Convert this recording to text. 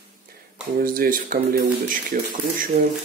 Вот здесь в комле удочки откручиваем.